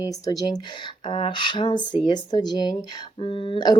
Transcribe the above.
Jest to dzień szansy, jest to dzień.